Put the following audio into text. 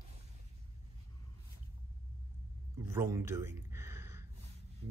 Wrongdoing.